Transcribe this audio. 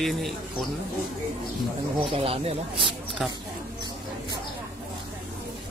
นี่ผล โหตลาดเนี่ยนะ ครับ